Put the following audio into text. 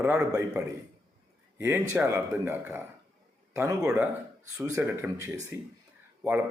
కుర్రాడు భయపడి ఏం చేయాలో అర్థం కాక తను కూడా సూసైడ్ అటెంప్ట్ చేసి వాళ్ళ.